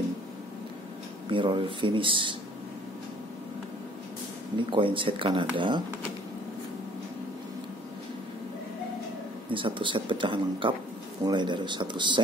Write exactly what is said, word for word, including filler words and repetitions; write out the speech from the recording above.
Mirror finish. Ini koin set Kanada. Ini satu set pecahan lengkap, mulai dari satu sen.